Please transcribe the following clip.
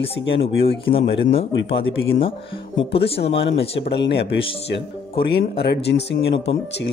ചികിത്സിക്കാൻ ഉപയോഗിക്കുന്ന മരുന്ന് ഉൽപ്പാദിപ്പിക്കുന്ന 30% മെച്ചപ്പെടലിനെ അപേക്ഷിച്ച് കൊറിയൻ റെഡ് ജിൻസിങ്ങിനൊപ്പം.